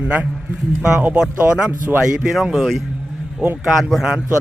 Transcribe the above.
นะ มา อบต. น้ำสวยพี่น้องเอ๋ย องค์การบริหารส่วน